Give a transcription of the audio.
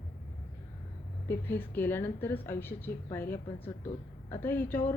ते फेस केल्यानंतरच आयुष्याची एक पायरी आपण चढतो. आता ह्याच्यावर.